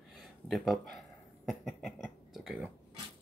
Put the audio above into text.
Dip up. It's okay though.